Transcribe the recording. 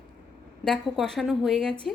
দেখো কষানো হয়ে গেছে।